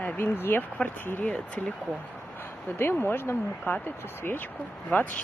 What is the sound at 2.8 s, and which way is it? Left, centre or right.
Speech, left.